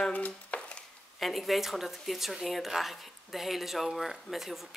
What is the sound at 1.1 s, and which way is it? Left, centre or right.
Speech, centre.